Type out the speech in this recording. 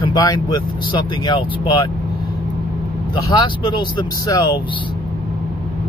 Combined with something else, but the hospitals themselves.